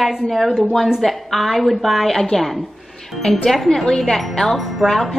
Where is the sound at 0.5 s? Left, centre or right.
Right.